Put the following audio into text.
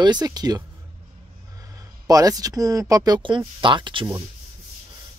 É esse aqui, ó. Parece tipo um papel contact, mano.